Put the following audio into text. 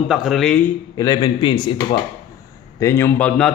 Contact relay, 11 pins. Ito pa. Then yung bulb natin.